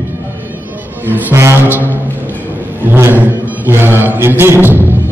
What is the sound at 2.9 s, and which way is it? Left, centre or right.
Music, right.